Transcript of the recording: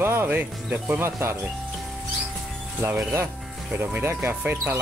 Va a ver después más tarde, la verdad. Pero mira que afecta.